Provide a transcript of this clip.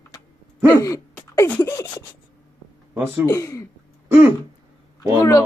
Nasıl? Vur.